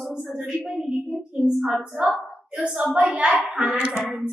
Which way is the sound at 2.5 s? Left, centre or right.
Right.